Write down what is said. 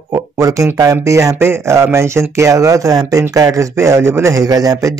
Working time भी यहाँ पे मेंशन किया गया, तो यहाँ पे इनका एड्रेस भी अवेलेबल रहेगा। यहाँ पे।